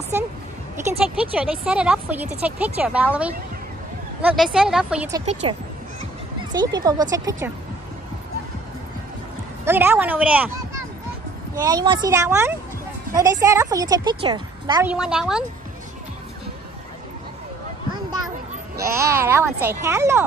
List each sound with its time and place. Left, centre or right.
0.9 s speech: centre
5.1 s speech: right
6.5 s a woman's voice: centre
9.7 s speech: centre
11.5 s a woman's voice: centre
18.9 s a woman's voice: centre